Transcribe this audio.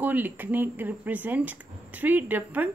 को लिखने represent three different.